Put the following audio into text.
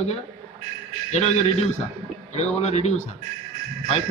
এটা হচ্ছে রিডিউসার, এটাকে বলে রিডিউসার।